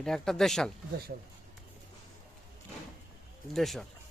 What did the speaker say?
এটা একটা দেশাল। দেশাল। দেশাল।